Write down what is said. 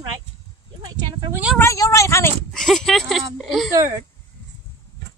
Right. You're right, Jennifer. When you're right, you're right, honey. In third.